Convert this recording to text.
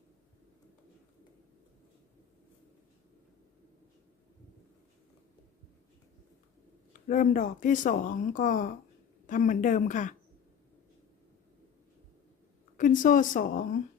เริ่มดอกที่สองก็ทำเหมือนเดิมค่ะ ขึ้นโซ่สอง